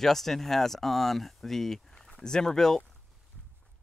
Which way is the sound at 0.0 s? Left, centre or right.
Centre.